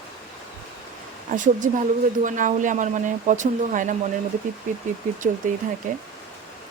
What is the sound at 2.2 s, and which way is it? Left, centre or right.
Speech, right.